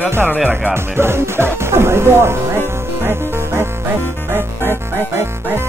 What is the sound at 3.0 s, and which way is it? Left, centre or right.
Music, right.